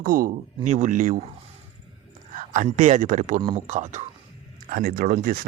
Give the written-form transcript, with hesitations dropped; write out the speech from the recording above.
నీవు లేవు అంటే అది పరిపూర్ణము కాదు అని దృఢం చేసిన.